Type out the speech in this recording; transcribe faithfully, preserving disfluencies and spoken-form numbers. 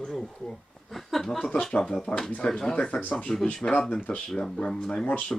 Ruchu. No to też prawda, tak. Witek, Witek tak sam, przecież byliśmy radnym też, ja byłem najmłodszym.